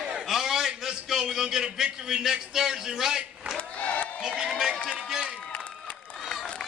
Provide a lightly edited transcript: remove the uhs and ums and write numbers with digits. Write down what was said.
All right, let's go. We're going to get a victory next Thursday, right? Hope you can make it to the game.